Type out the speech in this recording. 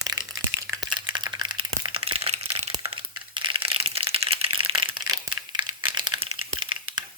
(no speech)